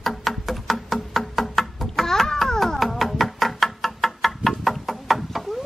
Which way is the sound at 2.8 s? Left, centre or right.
Centre.